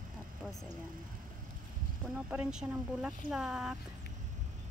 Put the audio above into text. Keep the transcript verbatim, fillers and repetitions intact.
Tapos, ayan. Puno pa rin siya ng bulaklak.